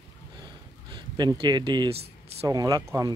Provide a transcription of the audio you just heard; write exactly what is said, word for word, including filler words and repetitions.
เป็นเจดีย์ทรงละความ